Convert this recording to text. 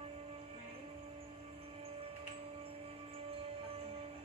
Mei.